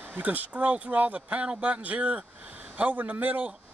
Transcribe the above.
You can scroll through all the panel buttons here. Over in the middle,